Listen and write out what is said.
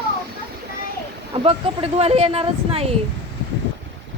बघ, कपडे धुवायला येणारच नाही.